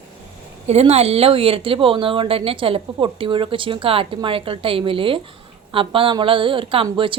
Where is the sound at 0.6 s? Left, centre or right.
Right.